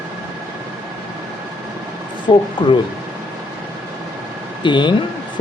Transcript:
Fakhrul. In.